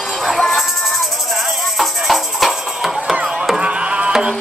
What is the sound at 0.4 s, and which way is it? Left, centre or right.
Music, centre.